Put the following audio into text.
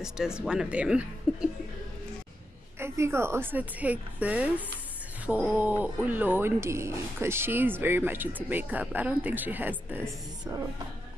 Sisters, one of them. I think I'll also take this for Ulondi because she's very much into makeup. I don't think she has this, so.